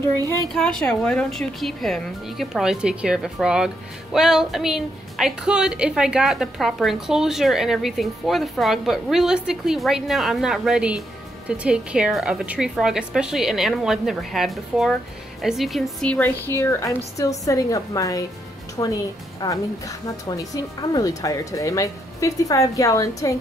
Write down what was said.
Wondering, hey Kasia, why don't you keep him? You could probably take care of a frog. Well, I mean, I could if I got the proper enclosure and everything for the frog, but realistically right now I'm not ready to take care of a tree frog, especially an animal I've never had before. As you can see right here, I'm still setting up my 20, I mean, God, not 20, see, I'm really tired today. My 55-gallon tank.